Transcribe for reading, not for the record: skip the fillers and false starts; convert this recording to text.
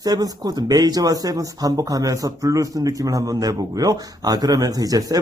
Seventh 코드, major와 seventh 반복하면서 블루스 느낌을 한번 내보고요. 그러면서 이제